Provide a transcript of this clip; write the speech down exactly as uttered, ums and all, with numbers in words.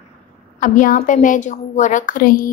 अब यहाँ पे मैं जो हूँ वो रख रही।